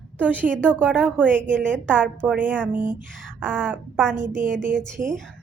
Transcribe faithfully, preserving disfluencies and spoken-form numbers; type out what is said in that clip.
তো সিদ্ধ করা হয়ে গেলে তারপরে আমি পানি দিয়ে দিয়েছি।